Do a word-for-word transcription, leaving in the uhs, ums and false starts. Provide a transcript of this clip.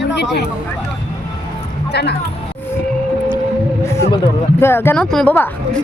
কেন তুমি বোবা?